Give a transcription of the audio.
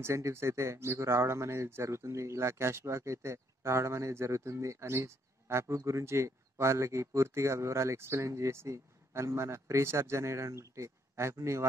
Incentives అయితే మీకు రావడం అనేది జరుగుతుంది. ఇలా క్యాష్ బ్యాక్ అయితే రావడం అనేది జరుగుతుంది అని యాప్ గురించి వాళ్ళకి పూర్తిగా వివరాలు ఎక్స్ప్లెయిన్ చేసి అండ్ మన ఫ్రీచార్జ్ అనేటువంటి యాప్ని.